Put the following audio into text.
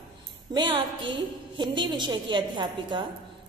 मैं आपकी हिंदी विषय की अध्यापिका।